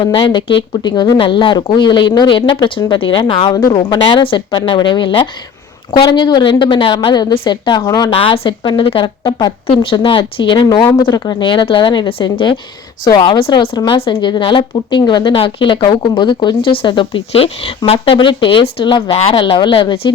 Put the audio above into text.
தான் இந்த cake pudding வந்து நல்லாயிருக்கும். இதில் இன்னொரு என்ன பிரச்சனைன்னு பார்த்தீங்கன்னா, நான் வந்து ரொம்ப நேரம் செட் பண்ண விடவே இல்லை. குறைஞ்சது ஒரு 2 மணி நேரமாவது வந்து செட் ஆகணும். நான் செட் பண்ணது கரெக்டாக 10 நிமிஷம் தான் ஆச்சு. ஏன்னா நோம்பு திறக்கிற நேரத்தில் தான் நான் இதை செஞ்சேன். ஸோ அவசர அவசரமாக செஞ்சதுனால புட்டிங் வந்து நான் கீழே கவுக்கும்போது கொஞ்சம் சொதப்பிச்சு. மற்றபடி டேஸ்ட்டெல்லாம் வேறு லெவலில் இருந்துச்சு.